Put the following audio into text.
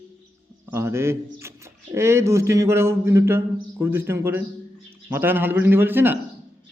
আরে এই দুষ্টুমি করে খুব, বিন্দুটা খুব দুষ্টুমি করে। মাথা হাত বেড়ে নিয়ে বলছি না।